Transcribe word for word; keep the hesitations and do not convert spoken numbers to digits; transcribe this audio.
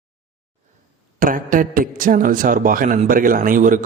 Tractor tech channel சார்பாக நண்பர்கள் அனைவருக்கும்.